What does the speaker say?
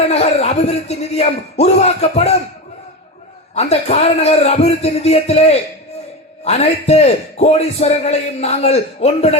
காரைநகர் அபிவிருத்தி நிதியம் உருவாக்கப்படும். அந்த காரைநகர் அபிவிருத்தி நிதியத்திலே அனைத்து கோடீஸ்வரர்களையும் நாங்கள் ஒன்றிணை.